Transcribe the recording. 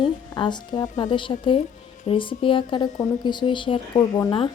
আজকে আপনাদের সাথে রেসিপি আকারে কোনো কিছুই শেয়ার করব না।